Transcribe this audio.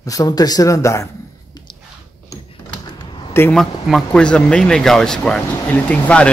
Nós estamos no terceiro andar. Tem uma coisa bem legal esse quarto. Ele tem varanda.